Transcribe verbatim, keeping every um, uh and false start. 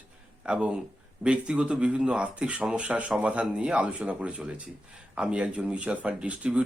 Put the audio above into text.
এবং ব্যক্তিগত বিভিন্ন আর্থিক সমস্যার সমাধান নিয়ে আলোচনা করে চলেছি। আমি একজন mutual fund distributor.